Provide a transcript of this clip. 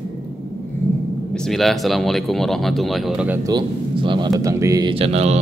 Bismillah, assalamualaikum warahmatullahi wabarakatuh. Selamat datang di channel.